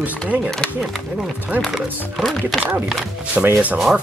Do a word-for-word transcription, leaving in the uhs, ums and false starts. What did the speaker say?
Dang it, I can't, I don't have time for this. How do I get this out even? Some A S M R.